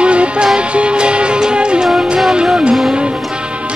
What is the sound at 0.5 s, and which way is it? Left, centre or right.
Music, right.